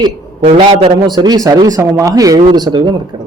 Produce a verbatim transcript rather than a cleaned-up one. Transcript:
பொருளாதாரமும் சரி, சரி சமமாக எழுபது சதவீதம் இருக்கிறது.